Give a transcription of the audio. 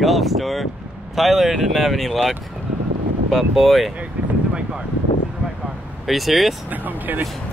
Golf store. Tyler didn't have any luck, but boy. Eric, this isn't my car. This isn't my car. Are you serious? No, I'm kidding.